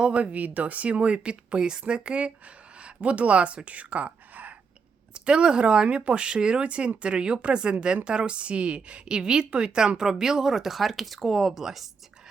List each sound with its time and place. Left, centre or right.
0.2 s speech: right
5.1 s a woman's voice: centre